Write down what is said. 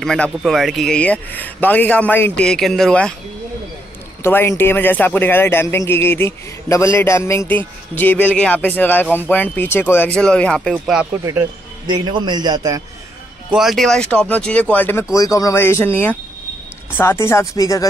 आपको प्रोवाइड की गई है। बाकी काम भाई इंटीरियर के अंदर हुआ है। तो भाई इंटीरियर में जैसे आपको दिखाया था डैम्पिंग की गई थी, डबल ले डैम्पिंग थी, JBL के यहाँ पे से लगाया कंपोनेंट, पीछे कोएक्सियल और यहाँ पे ऊपर आपको ट्विटर देखने को मिल जाता है। Quality wise top notch चीज़ है, क्वालिटी में कोई कॉम्प्रोमाइजेशन नहीं है। साथ ही साथ स्पीकर का।